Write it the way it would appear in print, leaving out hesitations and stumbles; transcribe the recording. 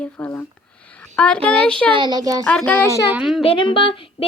Falan. Arkadaşlar, Evet, şöyle gösterelim. Arkadaşlar benim.